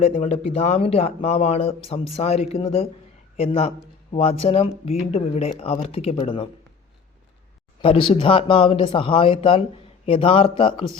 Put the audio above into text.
നിങ്ങളുടെ പിതാവിന്റെ ആത്മാവാണ് സംസാരിക്കുന്നത് എന്ന വചനം വീണ്ടും ഇവിടെ ആവർത്തിക്കപ്പെടുന്നു. പരിശുദ്ധാത്മാവിന്റെ സഹായത്താൽ യഥാർത്ഥ ക്രിസ്തു.